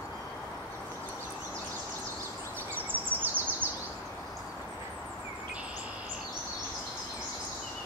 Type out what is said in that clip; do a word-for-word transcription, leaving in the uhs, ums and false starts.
(no speech)